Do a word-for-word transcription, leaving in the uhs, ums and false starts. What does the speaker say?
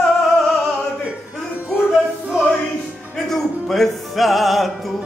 Recordações do passado.